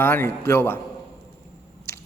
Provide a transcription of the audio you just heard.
ကနေပြောပါ။